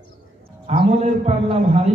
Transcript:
আমলের পাল্লা ভারী।